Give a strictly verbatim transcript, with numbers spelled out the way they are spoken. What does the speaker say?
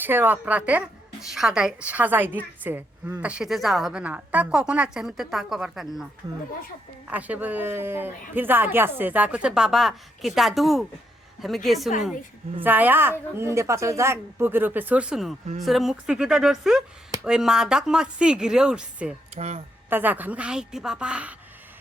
সে অপরাধের সাজাই সাজাই দিচ্ছে, তা সেতে যাওয়া হবে না। তা কখন আছে আমি তো তা কবার পারি না। আসে ব- ফির যা গেছে, যা করছে বাবা কি দাদু আমি গেছুনু যায়া নিন্দে পাথর যা বুকের উপরে সরছুনু, সরে মুখ সিকিটা ধরছি, ওই মা ডাক মা সিগড়ে উঠছে। হ্যাঁ। তা যাক আমি হাইতি বাবা।